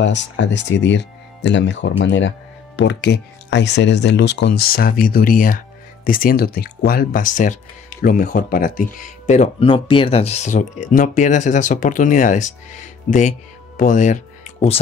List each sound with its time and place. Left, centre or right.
0.0 s speech: left